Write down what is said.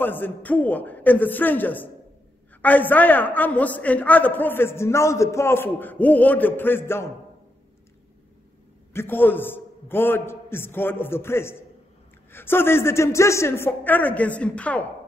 And poor and the strangers. Isaiah, Amos, and other prophets denounce the powerful who hold the oppressed down, because God is God of the oppressed. So there is the temptation for arrogance in power.